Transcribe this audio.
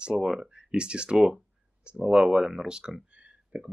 Слово «естество», Аллаху алям на русском, как.